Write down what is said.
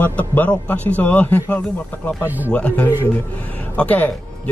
Warteg Barokah sih soalnya, kalau warteg Kelapa Dua. Oke.